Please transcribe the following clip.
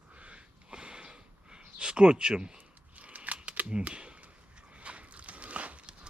Скотчем.